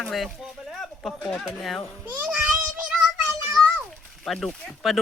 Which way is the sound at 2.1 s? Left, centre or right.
Right.